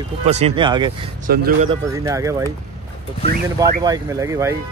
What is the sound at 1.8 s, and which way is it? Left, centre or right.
Speech, centre.